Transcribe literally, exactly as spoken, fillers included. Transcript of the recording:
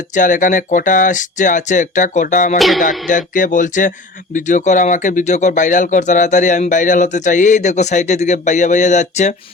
আর এখানে কটা আসছে আছে একটা কটা আমাকে ডাক ডাককে বলছে, ভিডিও কর আমাকে, ভিডিও কর, ভাইরাল কর তাড়াতাড়ি, আমি ভাইরাল হতে চাই। এই দেখো সাইডের দিকে বাইয়া বাইয়া যাচ্ছে।